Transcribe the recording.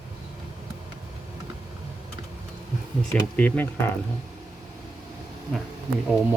มีเสียงปี๊บไม่ขาดนะครับ มีโอ